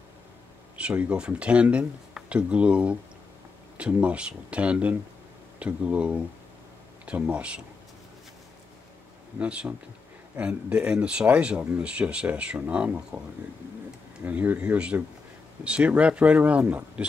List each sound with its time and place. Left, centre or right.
0.7 s speech: centre
9.4 s speech: centre
13.1 s speech: right